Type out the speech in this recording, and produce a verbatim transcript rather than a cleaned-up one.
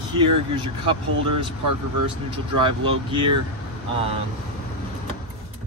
Here, here's your cup holders, park, reverse, neutral, drive, low gear. Um,